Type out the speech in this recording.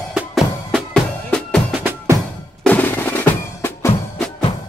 (no speech)